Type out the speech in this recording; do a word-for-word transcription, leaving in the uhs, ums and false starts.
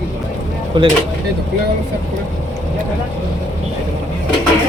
খুলে গেছে। এই তো খুলে গেল স্যার, খুলে।